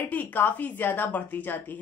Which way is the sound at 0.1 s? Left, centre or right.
Left.